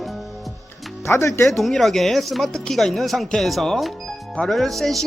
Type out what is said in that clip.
닫을 때 동일하게 스마트 키가 있는 상태에서 발을 sensing.